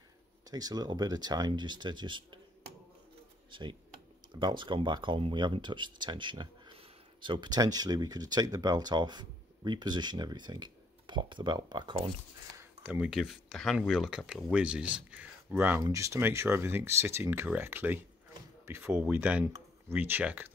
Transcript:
It takes a little bit of time just to see the belt's gone back on, we haven't touched the tensioner. So potentially we could take the belt off, reposition everything, pop the belt back on. Then we give the handwheel a couple of whizzes round just to make sure everything's sitting correctly before we then recheck.